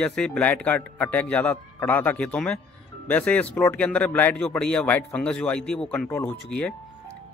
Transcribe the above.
जैसे ब्लाइट का अटैक ज़्यादा पड़ा था खेतों में, वैसे इस प्लॉट के अंदर ब्लाइट जो पड़ी है, वाइट फंगस जो आई थी वो कंट्रोल हो चुकी है।